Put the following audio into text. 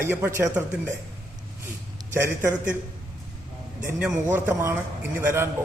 അയ്യപ്പ ക്ഷേത്രത്തിന്റെ ചരിത്രത്തിൽ ധന്യമുഹൂർത്തമാണ് ഇനി വരാൻ.